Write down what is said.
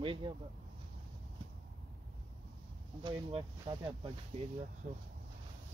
Way here, but I'm going with, I had a big spade with this, so.